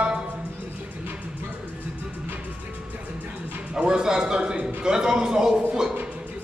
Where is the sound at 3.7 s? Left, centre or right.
Centre.